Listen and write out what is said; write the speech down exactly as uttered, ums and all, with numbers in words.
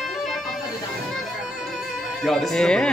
Yo, this is Yeah.